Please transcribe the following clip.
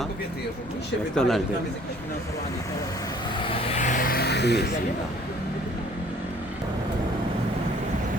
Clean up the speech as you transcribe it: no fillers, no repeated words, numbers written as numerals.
맥도날드 등이 있습니다.